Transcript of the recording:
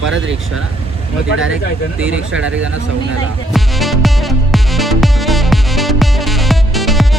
परत रिक्षा ना, मग ती डायरेक्ट, ती रिक्षा डायरेक्ट जाणार सवण्याला.